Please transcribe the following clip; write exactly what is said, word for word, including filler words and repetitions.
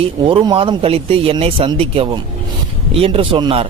ஒரு மாதம் கழித்து என்னை சந்திக்கவும் என்று சொன்னார்.